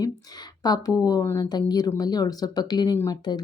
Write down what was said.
ಪಾಪು ನನ್ನ ತಂಗಿ ರೂಮಲ್ಲಿ ಅವಳು ಸ್ವಲ್ಪ ಕ್ಲೀನಿಂಗ್ ಮಾಡ್ತಾಯಿದ್ಲು.